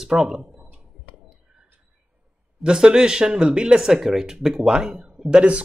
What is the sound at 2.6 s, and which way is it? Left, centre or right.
Speech, centre.